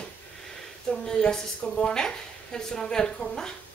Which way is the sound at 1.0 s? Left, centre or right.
Centre.